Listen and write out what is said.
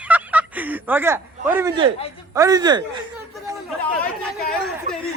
Okay, ഒരു minute, ഒരു minute.